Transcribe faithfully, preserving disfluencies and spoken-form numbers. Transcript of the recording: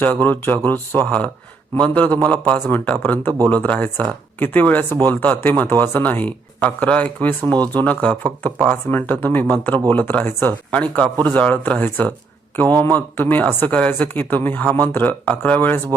जागृत जागृत स्वाहा मंत्र तुम्हाला पाच मिनिटापर्यंत बोलत राहायचा. किती वेळेस बोलता ते महत्त्वाचं नाही. अकरा एकवीस मोजू नका, फक्त पाच मिनिटं तुम्ही मंत्र बोलत राहायचं आणि कापूर जाळत राहायचं. किंवा मग तुम्ही असं करायचं की तुम्ही हा मंत्र अकरा वेळेस.